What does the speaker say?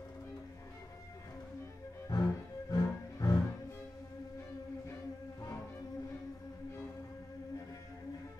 (no speech)